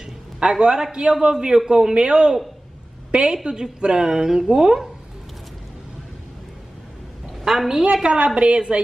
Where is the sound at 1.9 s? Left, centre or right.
Right.